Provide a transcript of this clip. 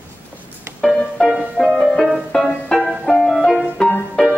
(no speech)